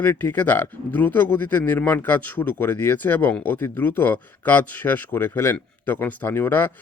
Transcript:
ঠিকাদার দ্রুত গতিতে নির্মাণ কাজ শুরু করে দিয়েছে এবং অতি দ্রুত কাজ শেষ করে ফেলেন। তখন স্থানীয়রা